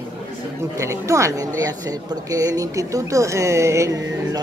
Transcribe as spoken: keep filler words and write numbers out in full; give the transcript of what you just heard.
Intelectual vendría a ser, porque el instituto, eh, el,